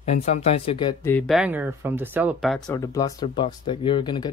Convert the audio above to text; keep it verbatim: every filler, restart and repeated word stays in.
And sometimes you get the banger from the cello packs or the blaster box that you're gonna get.